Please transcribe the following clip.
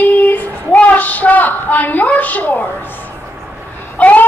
Washed up on your shores.